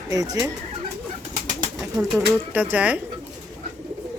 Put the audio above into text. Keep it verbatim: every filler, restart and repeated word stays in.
এই যে এখন তো রোদটা যায়।